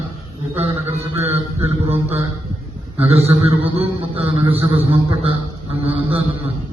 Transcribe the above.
ಗೋಕಾಕ ನಗರಸಭೆ ವ್ಯಾಪ್ತಿಯಲ್ಲಿ ಬರುವಂತ ನಗರಸಭೆ ಇರ್ಬೋದು ಮತ್ತು ನಗರಸಭೆ ಸಂಬಂಧಪಟ್ಟ ನಮ್ಮ.